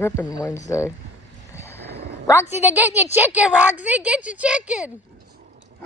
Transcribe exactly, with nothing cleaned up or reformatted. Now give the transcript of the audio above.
Ripping Wednesday. Roxy, they're getting your chicken, Roxy! Get your chicken!